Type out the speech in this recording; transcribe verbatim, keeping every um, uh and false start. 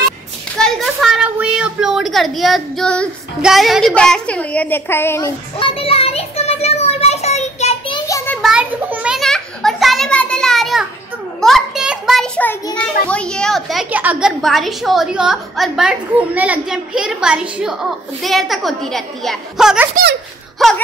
कल का सारा वही अपलोड कर दिया जो गाइस इनकी बहस चल रही है, देखा है नहीं। बादल आ रही है, इसका मतलब और बारिश होगी। कहते हैं कि अगर बादल घूमे ना और काले बादल आ रहे हो तो बहुत तेज बारिश होगी ना। वो ये होता है कि अगर बारिश हो रही हो और बर्ड्स घूमने लग जाए फिर बारिश देर तक होती रहती है। हो गया स्कूल, हो गया।